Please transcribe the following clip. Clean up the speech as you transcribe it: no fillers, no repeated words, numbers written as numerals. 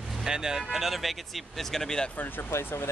And then another vacancy is going to be that furniture place over there.